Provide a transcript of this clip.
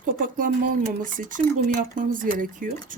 Topaklanma olmaması için bunu yapmamız gerekiyor.